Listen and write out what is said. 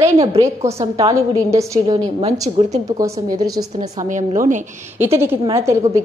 సరైన బ్రేక్ కోసం టాలీవుడ్ ఇండస్ట్రీలోని మంచి గుర్తింపు కోసం ఎదురు చూస్తున్న సమయంలోనే ఇతడికి మన తెలుగు బిగ్